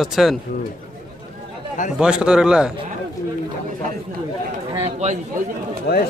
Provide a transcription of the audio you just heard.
আছেন? বয়স কত করে এগুলা? বয়স।